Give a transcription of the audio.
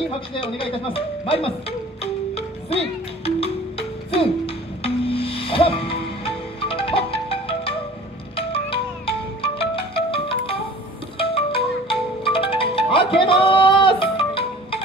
拍手でお願いいたします。参ります。3、2、1。開けます。